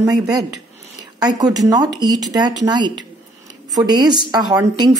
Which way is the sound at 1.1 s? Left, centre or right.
Centre.